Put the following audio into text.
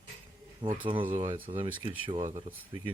От це називається замість кільчеватора. Це такий.